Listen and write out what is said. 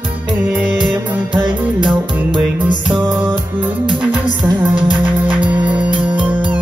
Em thấy lòng mình xót xa.